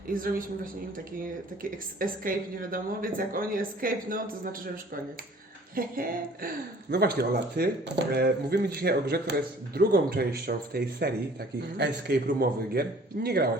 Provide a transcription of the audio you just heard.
I zrobiliśmy właśnie im taki escape, nie wiadomo, więc jak oni escape, no to znaczy, że już koniec. No właśnie, Ola, ty, mówimy dzisiaj o grze, która jest drugą częścią w tej serii takich escape roomowych gier. Nie grałaś.